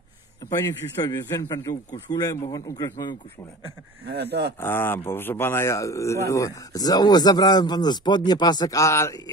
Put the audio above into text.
Panie Krzysztofie, zen pan tą koszulę, bo pan ukradł moją koszulę. No to A, bo proszę pana, ja zabrałem panu spodnie, pasek, a.